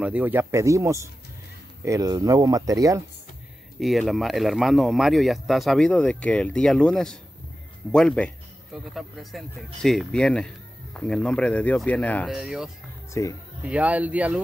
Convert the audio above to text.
Les digo, ya pedimos el nuevo material y el hermano Mario ya está sabido de que el día lunes vuelve. Tengo que estar presente. Sí, viene. En el nombre de Dios viene a... En el nombre de Dios. Sí. Y ya el día lunes.